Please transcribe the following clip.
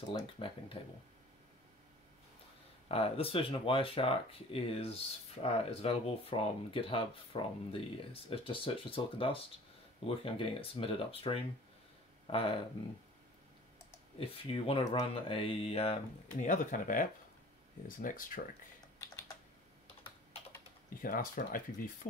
Link mapping table. This version of Wireshark is available from GitHub, from the just search for SiliconDust. We're working on getting it submitted upstream. If you want to run a any other kind of app, here's the next trick. You can ask for an IPv4